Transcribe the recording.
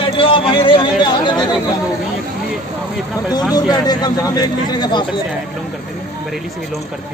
बंद हो गई। एक्चुअली हमें इतना परेशान किया जाता है, जहाँ रहते हैं, रोहतक से आए, बिलोंग करते हैं, बरेली से बिलोंग करते हैं।